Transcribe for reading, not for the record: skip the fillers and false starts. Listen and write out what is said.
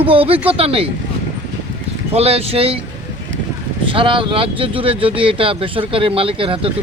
অভিজ্ঞতা নেই। ফলে সেই সারা রাজ্য জুড়ে যদি এটা বেসরকারি মালিকের হাতে।